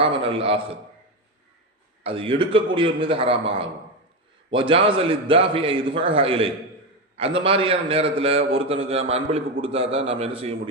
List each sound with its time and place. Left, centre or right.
0.0 s a man's voice: right
2.0 s a man's voice: right